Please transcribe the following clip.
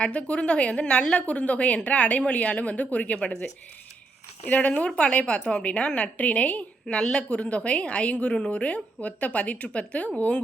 அடுத்து குறுந்தொகை வந்து நல்ல குறுந்தொகை என்ற அடைமொழியாலும் வந்து குறிக்கப்படுது. இதோட நூற்பாலை பார்த்தோம் அப்படின்னா நற்றிணை, நல்ல குறுந்தொகை, ஐங்குறு நூறு, ஒத்த பதிற்றுப்பத்து, ஓங்கு.